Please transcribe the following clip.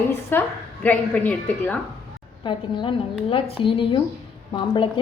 நைஸாக கிரைண்ட் பண்ணி எடுத்துக்கலாம். பார்த்திங்களா, நல்லா சீனியும் மாம்பழத்தையும்.